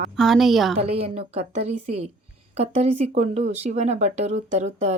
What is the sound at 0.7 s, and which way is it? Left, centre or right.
Speech, right.